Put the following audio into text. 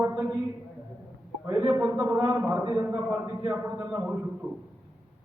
वाटतं की पहिले पंतप्रधान भारतीय जनता पार्टीचे आपण त्यांना म्हणू शकतो.